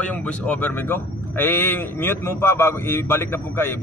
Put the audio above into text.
Yung voice over, migo. Ay, mute mo pa bago ibalik na po ka.